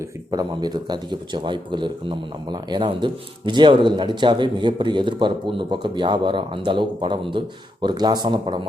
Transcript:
Hit படம் அமைகிறதுக்கு அதிகபட்ச வாய்ப்புகள் இருக்குன்னு நம்ம நம்பலாம். ஏன்னா வந்து விஜய் அவர்கள் நடித்தாவே மிகப்பெரிய எதிர்பார்ப்பு, இந்த பக்கம் வியாபாரம், அந்த அளவுக்கு படம் வந்து ஒரு கிளாஸான படமாக.